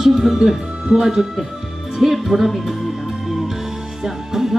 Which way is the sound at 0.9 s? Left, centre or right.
Centre.